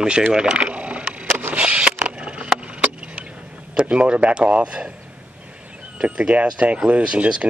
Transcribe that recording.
Let me show you what I got. Took the motor back off, took the gas tank loose and disconnected.